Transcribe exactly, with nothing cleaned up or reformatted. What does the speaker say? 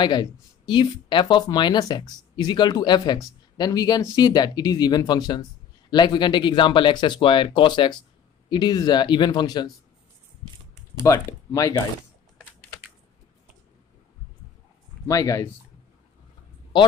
Guys, if f of minus x is equal to fx, then we can say that it is even functions. Like we can take example x square, cos x, it is uh, even functions. But my guys, my guys, odd.